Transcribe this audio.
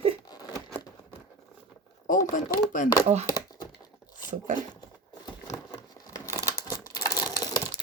Open, open. О, супер.